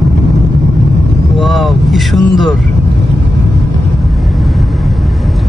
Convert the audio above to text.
Wow, কি সুন্দর।